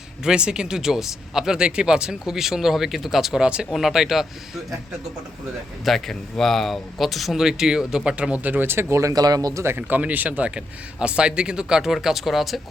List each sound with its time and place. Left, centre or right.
0.3 s speech: centre
3.4 s speech: right
3.7 s speech: centre
5.8 s speech: centre
8.6 s speech: right
8.9 s speech: right
9.6 s speech: right
10.0 s speech: right; by 12.5 s centre